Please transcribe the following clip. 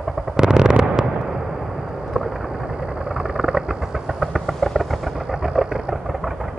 (no speech)